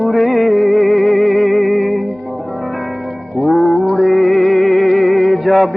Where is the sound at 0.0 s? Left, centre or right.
Centre.